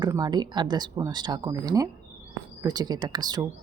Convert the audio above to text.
ಮಾಡಿ ಅರ್ಧ ಸ್ಪೂನಷ್ಟು ಹಾಕ್ಕೊಂಡಿದ್ದೀನಿ. ರುಚಿಗೆ ತಕ್ಕಷ್ಟು.